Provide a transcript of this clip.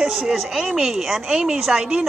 This is Amy, and Amy's ID